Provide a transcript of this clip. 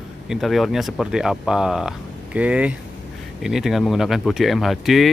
Interiornya seperti apa. Oke, ini dengan menggunakan bodi MHD.